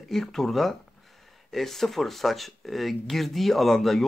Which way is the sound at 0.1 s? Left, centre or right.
Centre.